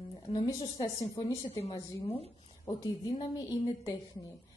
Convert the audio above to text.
Νομίζω θα συμφωνήσετε μαζί μου ότι η δύναμη είναι τέχνη.